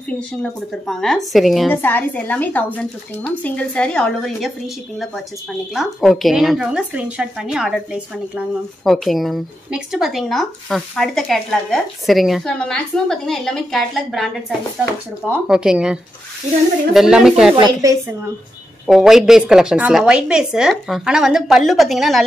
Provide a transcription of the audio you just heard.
ஃபினிஷிங்ல கொடுத்துருப்பாங்க. சரிங்க. இந்த சாரீஸ் எல்லாமே 1050 ma'am. Single saree all over India free ஷிப்பிங்ல purchase பண்ணிக்கலாம். ஓகேங்க. வேணுன்றவங்க ஸ்கிரீன்ஷாட் பண்ணி ஆர்டர் பிளேஸ் பண்ணிக்கலாங்க மேம். ஓகேங்க மேம். நெக்ஸ்ட் பாத்தீங்கன்னா அடுத்த கேட்லாக். சரிங்க. ஸோ நம்ம மேக்ஸிமம் பாத்தீங்கன்னா எல்லாமே கேட்லாக் பிராண்டட் சாரீஸ் தான் வச்சிருக்கோம். ஓகேங்க. இது வந்து பாத்தீங்கன்னா எல்லாமே catalogue. White பேஸ்ங்க ma'am. ஓ, ஒயிட் பேஸ் கலெக்ஷன்ஸ்ல. ஆமா, ஒயிட் பேஸ். ஆனா வந்து பல்லு பாத்தீங்கன்னா.